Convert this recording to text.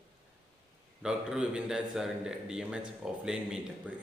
Doctor Vipin Raj സാറിന്റെ DMH offline meetup.